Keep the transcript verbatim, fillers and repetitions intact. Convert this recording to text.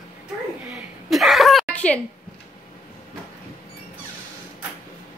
Action.